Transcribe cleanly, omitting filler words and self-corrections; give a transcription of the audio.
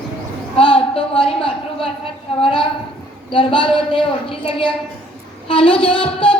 હા, તો મારી માતૃભાષા તમારા દરબારો તે ઓળખી શક્યા? આનો જવાબ તો